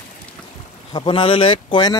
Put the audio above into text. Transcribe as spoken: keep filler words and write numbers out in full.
आपण आलेलो आहे कोयना.